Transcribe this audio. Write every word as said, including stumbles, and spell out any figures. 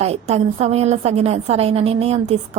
తగిన సమయంలో తగిన సరైన నిర్ణయం తీసుకో.